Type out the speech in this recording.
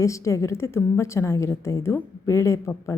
ಟೇಸ್ಟಿಯಾಗಿರುತ್ತೆ, ತುಂಬ ಚೆನ್ನಾಗಿರುತ್ತೆ ಇದು ಬೇಳೆ ಪಪ್ಪಲ್.